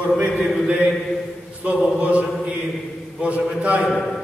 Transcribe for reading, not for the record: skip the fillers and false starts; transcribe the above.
Кормити людей Словом Божим і Божими тайнами.